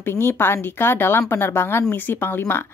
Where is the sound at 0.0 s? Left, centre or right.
Left.